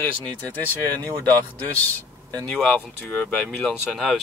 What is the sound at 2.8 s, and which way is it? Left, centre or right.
Speech, left.